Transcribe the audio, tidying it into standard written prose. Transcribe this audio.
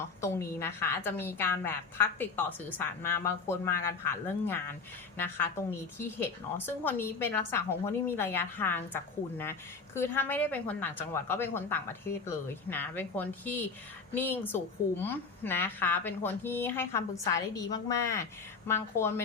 ตรงนี้นะคะอาจจะมีการแบบทักติดต่อสื่อสารมาบางคนมากันผ่านเรื่องงานนะคะ ตรงนี้ที่เห็นเนาะซึ่งคนนี้เป็นลักษณะของคนที่มีระยะทางจากคุณนะคือถ้าไม่ได้เป็นคนต่างจังหวัดก็เป็นคนต่างประเทศเลยนะเป็นคนที่นิ่งสุขุมนะคะ เป็นคนที่ให้คำปรึกษาได้ดีมากๆ บางคน